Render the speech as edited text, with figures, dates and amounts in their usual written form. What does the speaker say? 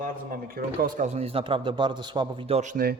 Bardzo mamy kierunkowskaz, on jest naprawdę bardzo słabo widoczny.